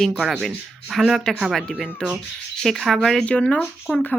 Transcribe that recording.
করাবেন, ভালো একটা খাবার দিবেন। তো সে খাবারের জন্য কোন খাবার।